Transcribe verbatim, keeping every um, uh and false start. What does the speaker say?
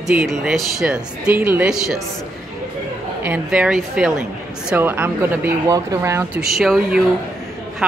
Delicious, delicious, and very filling. So I'm gonna be walking around to show you how.